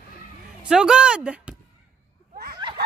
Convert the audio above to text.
So good!